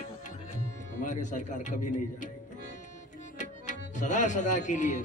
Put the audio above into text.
हमारे सरकार कभी नहीं जाएगी, सदा सदा के लिए.